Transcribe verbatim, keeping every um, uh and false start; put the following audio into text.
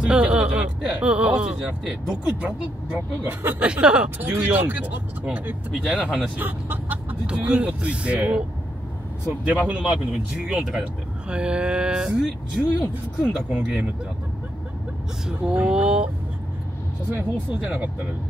ついてとかじゃなくて、うんうんうん合わせてじゃなくて、毒、毒、毒がじゅうよんこ、うん、みたいな話。で、じゅうよんこついて、そう、デバフのマークのとこにじゅうよんって書いてあって。へえ。じゅうよんつくんだ、このゲームってなった。すごー。さすがに放送じゃなかったら。